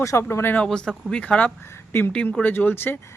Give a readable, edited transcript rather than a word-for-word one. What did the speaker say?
স্বপ্নমালিনীর অবস্থা খুবই খারাপ, টিম টিম করে জ্বলছে।